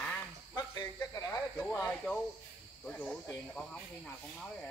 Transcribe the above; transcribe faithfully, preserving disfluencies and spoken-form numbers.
Mất tiền chết là để. Chú ơi chú, của chú chèn con không khi nào con nói.